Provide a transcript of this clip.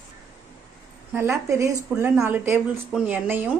நல்லா பெரிய ஸ்பூனில் 4 டேபிள் ஸ்பூன் எண்ணெயும்.